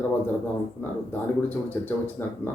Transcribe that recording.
హైదరాబాద్ జరుపుదాం అనుకున్నారు. దాని గురించి కూడా చర్చ వచ్చింది అంటున్నారు.